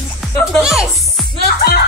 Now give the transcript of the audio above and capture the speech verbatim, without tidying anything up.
Yes.